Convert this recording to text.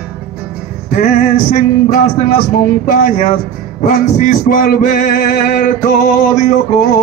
Te sembraste en las montañas, Francisco Alberto Dioco.